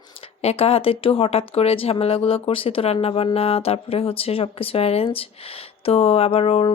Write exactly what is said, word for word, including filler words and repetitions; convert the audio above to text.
একা হাতে একটু হঠাৎ করে ঝামেলাগুলো করছি তো, রান্না বান্না, তারপরে হচ্ছে সব কিছু অ্যারেঞ্জ, তো আবার ওর।